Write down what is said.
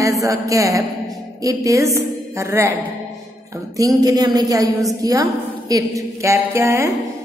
Has a cap, it is red. अब thing के लिए हमने क्या यूज किया? It. Cap क्या है?